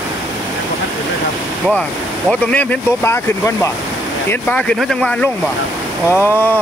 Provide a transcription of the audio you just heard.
บ่ อ๋อ ตรงนี้เห็นตัวปลาขึ้นก่อนบ่ เห็นปลาขึ้นเขาจั่งหว่านลงบ่ อ๋อ